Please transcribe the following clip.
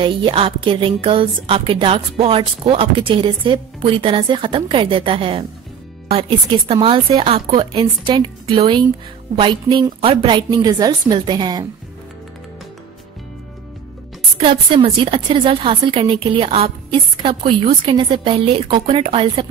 ये आपके रिंकल्स, आपके डार्क स्पॉट्स को आपके चेहरे से पूरी तरह से ख़त्म कर देता है और इसके इस्तेमाल से आपको instant glowing, whitening और ब्राइटनिंग रिजल्ट्स मिलते हैं। स्क्रब से मजीद अच्छे रिजल्ट हासिल करने के लिए आप इस स्क्रब को यूज करने से पहले कोकोनट ऑयल से।